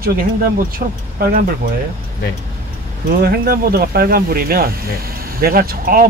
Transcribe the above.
쪽에 횡단보도 초록 빨간불 보여요? 네. 그 횡단보도가 빨간불이면 네. 내가 저